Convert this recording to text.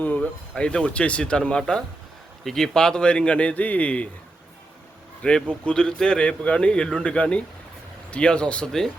అయితే వచ్చేసింది అనమాట. ఇక ఈ పాత వైరింగ్ అనేది రేపు కుదిరితే రేపు కానీ ఎల్లుండి కానీ తీయాల్సి వస్తుంది.